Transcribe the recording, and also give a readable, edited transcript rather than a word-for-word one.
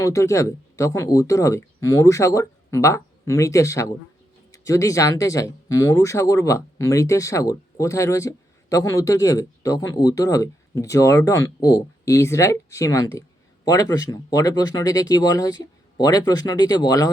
উত্তর কী হবে? তখন উত্তর হবে মরুসাগর বা মৃতের সাগর। যদি জানতে চাই মরুসাগর বা মৃতের সাগর কোথায় রয়েছে, তখন উত্তর কী হবে? তখন উত্তর হবে জর্ডন ও ইসরায়েল সীমান্তে। পরের প্রশ্নটিতে কী বলা হয়েছে? পরের প্রশ্নটিতে বলা।